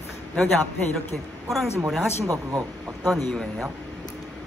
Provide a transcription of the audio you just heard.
여기 앞에 이렇게 꼬랑지 머리 하신 거 그거 어떤 이유예요?